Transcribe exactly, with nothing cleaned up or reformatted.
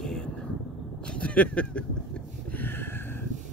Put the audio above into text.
Again.